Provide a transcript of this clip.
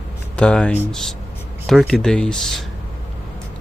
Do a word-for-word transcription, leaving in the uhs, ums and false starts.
times thirty days.